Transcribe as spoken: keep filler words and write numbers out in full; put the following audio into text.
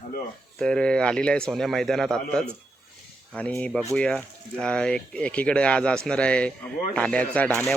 तर आलेला आहे सोन्या मैदानात आत्ताच आणि बघूया, अ, एक एकीकडे आज असणार आहे ठाण्याचा ठाण्या.